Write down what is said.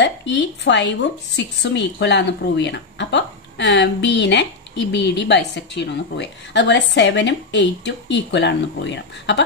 ഈ 5ഉം 6ഉം ഈക്വൽ ആണെന്ന് പ്രൂവ് ചെയ്യണം. അപ്പോൾ ബീനെ ഈ BD bisect ചെയ്യണമെന്ന് പ്രൂവ് ചെയ്യണം. അതുപോലെ 7ഉം 8ഉം ഈക്വൽ ആണെന്ന് പ്രൂവ് ചെയ്യണം. അപ്പൊ